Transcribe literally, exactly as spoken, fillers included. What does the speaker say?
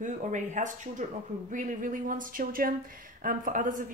who already has children or who really, really wants children. Um, for others of